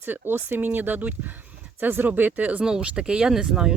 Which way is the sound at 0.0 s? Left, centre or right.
Right.